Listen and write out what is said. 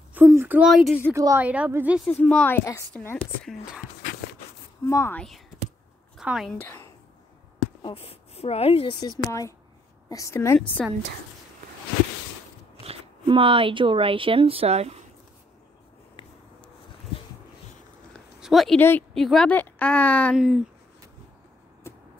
From glider to glider, but this is my estimates and my kind of throw. This is my estimates and my duration. So what you do, you grab it and